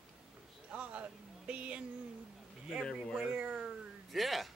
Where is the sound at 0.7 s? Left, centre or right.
Right.